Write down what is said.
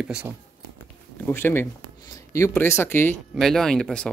Pessoal. Gostei mesmo. E o preço aqui, melhor ainda, pessoal.